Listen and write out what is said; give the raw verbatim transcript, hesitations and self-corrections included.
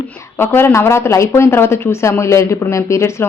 ఒకవేళ నవరాత్రులు అయిపోయిన తర్వాత చూసాము, లేదంటే ఇప్పుడు మేము పీరియడ్స్లో.